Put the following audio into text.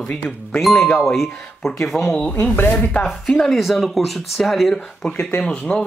Vídeo bem legal aí, porque vamos em breve estar finalizando o curso de serralheiro, porque temos